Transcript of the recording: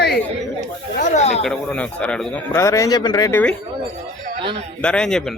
ఇక్కడ కూడా నేను ఒకసారి అడుగుదాం. బ్రదర్, ఏం చెప్పిండ్రు రేట్ ఇవి? ధర ఏం చెప్పిండ్రు?